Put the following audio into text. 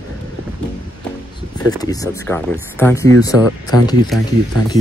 50 subscribers. Thank you, so thank you, thank you, thank you.